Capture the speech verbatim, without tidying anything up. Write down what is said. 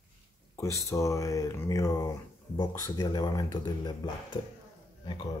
Questo è il mio box di allevamento delle blatte. Ecco.